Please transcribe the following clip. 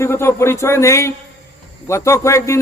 ব্যক্তিগত পরিচয় নেই। গত কয়েকদিন।